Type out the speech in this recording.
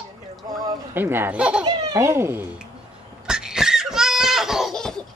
Hey, Maddie. Hey.